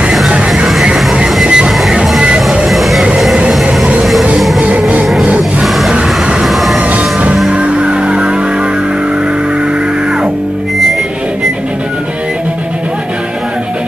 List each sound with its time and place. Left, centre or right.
1.4 s train: centre
1.7 s music: centre
2.0 s music: centre
2.6 s music: centre
4.6 s music: right
5.6 s music: centre
6.9 s music: right